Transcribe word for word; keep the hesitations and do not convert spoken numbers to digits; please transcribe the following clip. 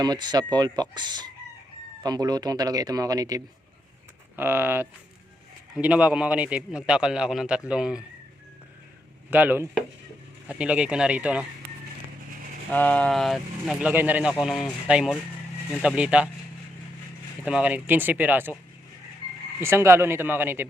Gamot sa fowlpox. Pambulutong talaga ito mga kanitive. At ang ginawa ko mga kanitive, nagtakal na ako ng tatlong galon at nilagay ko na rito, no. At naglagay na rin ako ng thymol, yung tablita. Ito mga kanitive, fifteen piraso. Isang galon ito mga kanitive.